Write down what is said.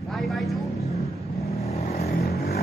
Vai, vai giù.